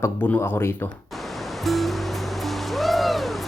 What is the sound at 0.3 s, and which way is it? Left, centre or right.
Speech, left.